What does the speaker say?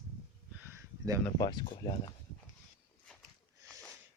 Йдемо на пасіку, глянемо.